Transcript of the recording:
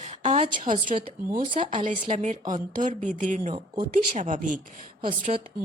আজ হজরত মুসা আলাইহিস সালামের অন্তর বিদীর্ণ অতি স্বাভাবিক। হজরত।